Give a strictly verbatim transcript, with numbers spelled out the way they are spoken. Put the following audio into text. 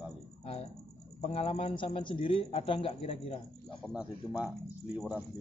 Nah, pengalaman sampean sendiri ada nggak kira-kira? Nggak pernah sih, cuma seliweran.